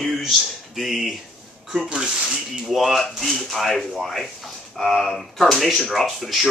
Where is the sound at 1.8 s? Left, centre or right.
Right.